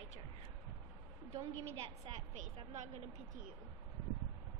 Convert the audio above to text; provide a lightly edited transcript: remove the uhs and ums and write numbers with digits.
Turn. Don't give me that sad face. I'm not gonna pity you.